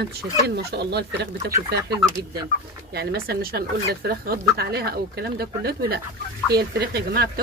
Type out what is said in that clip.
أنتم شايفين ما شاء الله الفراخ بتاكل فيها حلو جدا. يعني مثلا مش هنقول ده الفراخ غضبت عليها أو الكلام ده كله، لا، هي الفراخ يا جماعة.